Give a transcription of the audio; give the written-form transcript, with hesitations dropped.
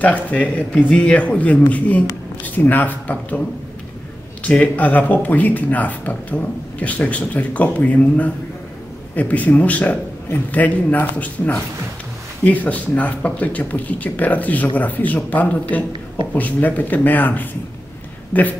Κοιτάξτε, επειδή έχω γεννηθεί στην Ναύπακτο και αγαπώ πολύ την Ναύπακτο και στο εξωτερικό που ήμουνα επιθυμούσα εν τέλει να έρθω στην Ναύπακτο. Ήρθα στην Ναύπακτο και από εκεί και πέρα τη ζωγραφίζω πάντοτε, όπως βλέπετε, με άνθη. Δεν